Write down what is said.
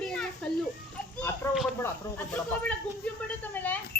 ಕಲ್ಲು. ಹತ್ರ ಹೋಗೋದ್ ಬೇಡ, ಹತ್ರ ಹೋಗೋದ್ ಬೇಡ. ಹೋಗ್ಬೇಡ, ಗುಂಪು ಬಿಡುತ್ತ ಮೇಲೆ.